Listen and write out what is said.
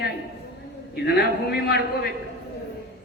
ಇದನ್ನ ಭೂಮಿ ಮಾಡ್ಕೋಬೇಕು.